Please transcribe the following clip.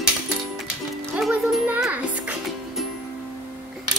It was a mask.